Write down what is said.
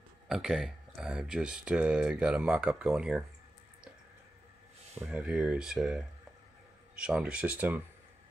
Okay, I've just got a mock-up going here. What we have here is a Sonder system.